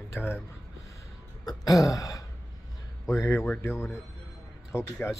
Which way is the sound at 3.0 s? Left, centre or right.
Left.